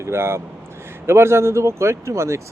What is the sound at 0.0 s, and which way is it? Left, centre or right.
Speech, right.